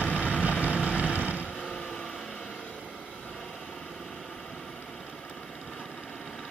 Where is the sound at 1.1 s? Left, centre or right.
Right.